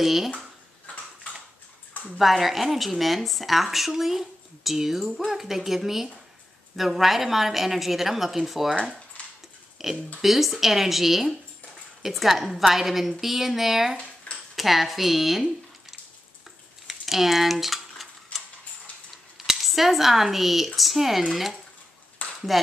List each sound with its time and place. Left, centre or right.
0.0 s speech: centre
2.1 s speech: centre
9.2 s a sound: left
9.8 s speech: centre
16.8 s typewriter: centre
19.3 s speech: centre
22.2 s a sound: left